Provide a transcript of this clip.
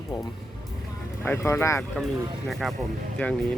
ผม ไปโคราชก็มีนะครับผมเรื่องนี้